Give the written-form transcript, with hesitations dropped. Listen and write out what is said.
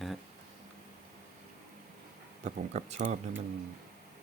นะฮะ แต่ผมกลับชอบนะมัน